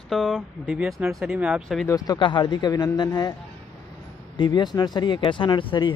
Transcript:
दोस्तों, DBS nursery में आप सभी दोस्तों का हार्दिक अभिनंदन है। DBS nursery एक ऐसा नर्सरी।